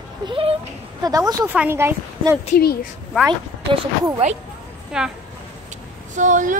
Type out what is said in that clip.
So that was so funny, guys. Look, TVs, right? They're so cool, right? Yeah. So look.